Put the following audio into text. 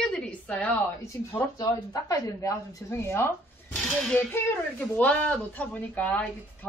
폐유들이 있어요. 지금 더럽죠? 좀 닦아야 되는데, 아, 좀 죄송해요. 이게 이제 폐유를 이렇게 모아 놓다 보니까 이게.